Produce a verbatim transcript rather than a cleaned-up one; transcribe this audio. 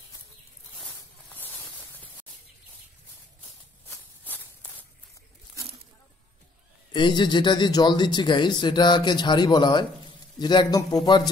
এই যে যেটা দিয়ে জল দিচ্ছি গাইস, সেটাকে ঝাড়ি বলা হয়, যেটা একদম প্রপার।